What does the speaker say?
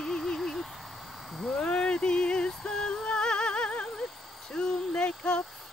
Worthy is the Lamb to make up.